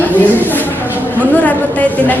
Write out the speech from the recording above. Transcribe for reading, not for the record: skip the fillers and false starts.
365 ದಿನ.